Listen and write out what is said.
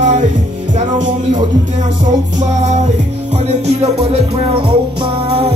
That'll only hold you down so fly. 100 feet above the ground, oh my.